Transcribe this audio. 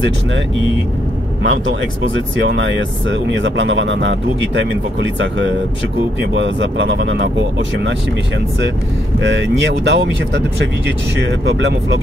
Fizyczny i mam tą ekspozycję, ona jest u mnie zaplanowana na długi termin w okolicach przy kupnie była zaplanowana na około 18 miesięcy. Nie udało mi się wtedy przewidzieć problemów.